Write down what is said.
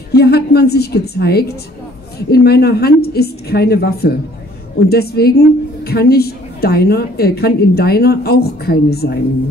Hier hat man sich gezeigt, in meiner Hand ist keine Waffe und deswegen kann in deiner auch keine sein.